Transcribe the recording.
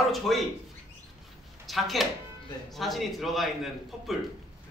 바로 저희 자켓 사진이 들어가 있는 purple.